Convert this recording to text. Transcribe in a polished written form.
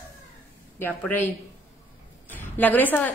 Ya, por ahí. La gruesa.